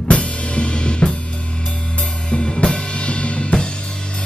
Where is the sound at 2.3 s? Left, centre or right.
Left.